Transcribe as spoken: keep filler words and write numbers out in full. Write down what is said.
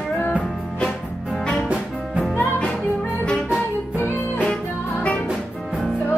Nothing you really that you feel, darling. So.